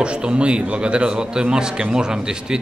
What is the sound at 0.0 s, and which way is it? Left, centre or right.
Speech, right.